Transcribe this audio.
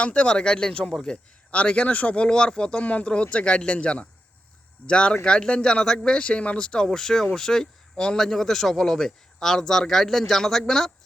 জানতে পারে গাইডলাইন সম্পর্কে। আর এখানে সফল হওয়ার প্রথম মন্ত্র হচ্ছে গাইডলাইন জানা। যার গাইডলাইন জানা থাকবে সেই মানুষটা অবশ্যই অবশ্যই অনলাইন জগতে সফল হবে। আর যার গাইডলাইন জানা থাকবে না,